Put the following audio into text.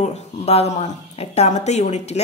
ഭാഗമാണ്. എട്ടാമത്തെ യൂണിറ്റിലെ.